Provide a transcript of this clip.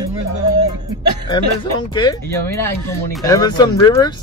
¿Emerson qué? Y yo, mira, incomunicado. Emerson Rivers.